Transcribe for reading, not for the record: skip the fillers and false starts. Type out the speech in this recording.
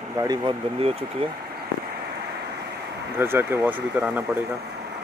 गाड़ी बहुत गंदी हो चुकी है, घर जाके वॉश भी कराना पड़ेगा।